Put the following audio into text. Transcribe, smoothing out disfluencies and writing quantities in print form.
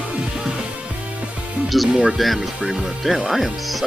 Just more damage, pretty much. Damn, I am